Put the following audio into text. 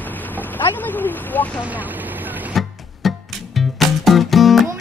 I can literally just walk home now.